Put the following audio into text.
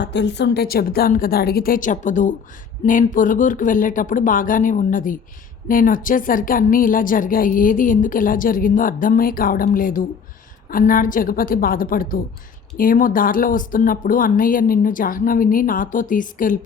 తెలుసుంటే చెబుతాను కదా, అడిగితే చెప్పదు. నేను పొరుగురికి వెళ్ళేటప్పుడు బాగానే ఉన్నది. నేను వచ్చేసరికి అన్నీ ఇలా జరిగాయి. ఏది ఎందుకు ఎలా జరిగిందో అర్థమే కావడం లేదు అన్నాడు జగపతి బాధపడుతూ. ఏమో, దారిలో వస్తున్నప్పుడు అన్నయ్య నిన్ను జాహ్నవిని నాతో తీసుకెళ్ళిపో.